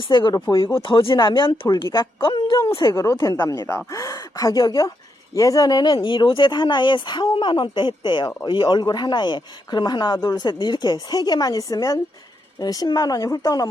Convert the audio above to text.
색으로 보이고 더 지나면 돌기가 검정색으로 된답니다. 가격이요? 예전에는 이 로젯 하나에 4, 5만 원대 했대요. 이 얼굴 하나에. 그러면 하나, 둘, 셋 이렇게 세 개만 있으면 10만 원이 훌떡 넘어.